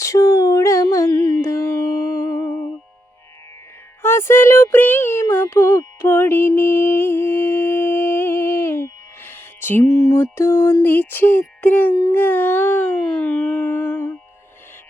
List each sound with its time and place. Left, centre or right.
0.0 s a sound: left
1.4 s music: left
4.0 s speech: left
5.3 s music: left
6.6 s mantra: left
9.8 s music: left; by 11.9 s centre
12.1 s a sound: left